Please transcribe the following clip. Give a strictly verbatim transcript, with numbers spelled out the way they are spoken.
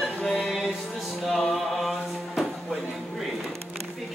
Place to start when you really.